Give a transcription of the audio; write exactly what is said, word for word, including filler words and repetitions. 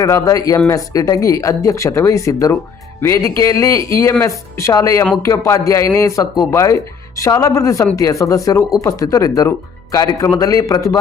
MS Itagi ಅಧ್ಯಕ್ಷತೆ ವಹಿಸಿದ್ದರು. ವೇದಿಕೆಯಲ್ಲಿ ಇಎಂಎಸ್ ಶಾಲೆಯ ಮುಖ್ಯೋಪಾಧ್ಯಾಯಿನಿ ಸಕ್ಕುಬಾಯ್, ಶಾಲಾಭಿವೃದ್ಧಿ ಸಮಿತಿಯ ಸದಸ್ಯರು ಉಪಸ್ಥಿತರಿದ್ದರು. ಕಾರ್ಯಕ್ರಮದಲ್ಲಿ ಪ್ರತಿಭಾ.